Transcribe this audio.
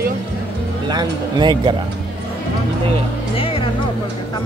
Blando. Negra. Negra. Negra no, porque está